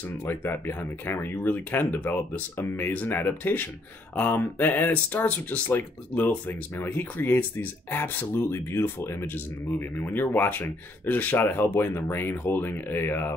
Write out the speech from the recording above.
Like that behind the camera, you really can develop this amazing adaptation. And it starts with just like little things, man. Like he creates these absolutely beautiful images in the movie. I mean, when you're watching, there's a shot of Hellboy in the rain holding a